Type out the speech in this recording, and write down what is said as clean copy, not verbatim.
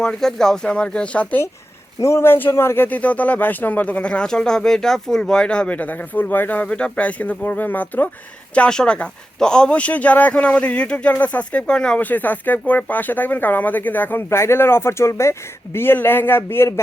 Market, Gausia মার্কেটের সাথেই নূর mansion market, তৃতীয়তলা 22 নম্বর দোকান। দেখেন আঁচলটা হবে এটা, ফুল বয়টা হবে এটা। দেখেন ফুল বয়টা হবে এটা। প্রাইস কিন্তু পড়বে মাত্র 400 টাকা। তো অবশ্যই যারা এখন আমাদের ইউটিউব চ্যানেলটা সাবস্ক্রাইব করেন, অবশ্যই সাবস্ক্রাইব করে পাশে থাকবেন, কারণ আমাদের কিন্তু এখন ব্রাইডালের অফার চলবে, বিয়ের লেহেঙ্গা, বিয়ের।